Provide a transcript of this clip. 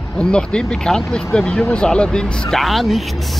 Und nachdem bekanntlich der Virus allerdings gar nichts